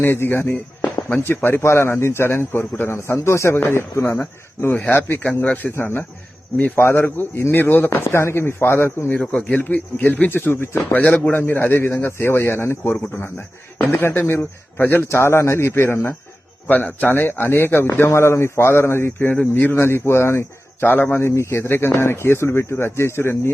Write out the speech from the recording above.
Drainage కానీ మంచి పరిపాలన అందించాలని కోరుకుంటున్నాను. సంతోషంగా చెప్తున్నాను, నువ్వు హ్యాపీ కంగ్రాచులేషన్ అన్న. మీ ఫాదర్కు ఇన్ని రోజుల కష్టానికి మీ ఫాదర్కు మీరు ఒక గెలిపించి చూపించారు. ప్రజలకు కూడా మీరు అదే విధంగా సేవ చేయాలని కోరుకుంటున్నాను. ఎందుకంటే మీరు ప్రజలు చాలా నలిగిపోయారన్న. చాలా అనేక ఉద్యమాలలో మీ ఫాదర్ నలిగిపోయాడు, మీరు నలిగిపోయారని చాలా మంది మీకు వ్యతిరేకంగానే కేసులు పెట్టారు, అది చేసారు అన్ని.